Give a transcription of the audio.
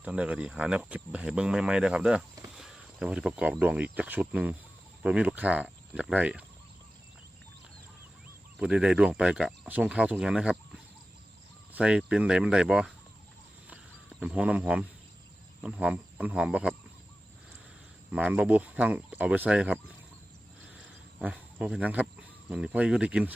จังใดก็ดีหาแนวคลิปให้เบิ่งใหม่ๆเด้อครับเด้อ แต่ว่าที่ประกอบดวงอีกจักชุดหนึ่งเพื่อมีลูกค้าอยากได้ ผู้ใดได้ดวงไปกะส่งข่าวส่งหยังนะครับ ใส่เป็นไดมันได้บ่ น้ำหอมน้ำหอม น้ำหอมมันหอมบ่ครับหมานบ่บุทั้งเอาไปใส่ครับ อ่ะบ่เป็นหยังครับมันนี่พ่ออยู่ได้กิน